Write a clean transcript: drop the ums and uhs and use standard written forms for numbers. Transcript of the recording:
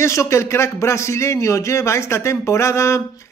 Eso que el crack brasileño lleva esta temporada